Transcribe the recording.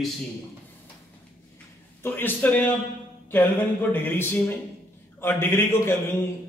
सी में। तो इस तरह आप केल्विन को डिग्री सी में और डिग्री को केल्विन।